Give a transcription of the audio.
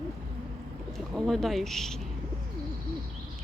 Голодающий.